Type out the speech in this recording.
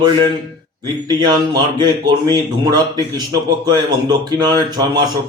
বলিলেন, পিতৃযান মার্গে কর্মী ধূমরাত্রি কৃষ্ণপক্ষ এবং দক্ষিণায়নের 6 মাস।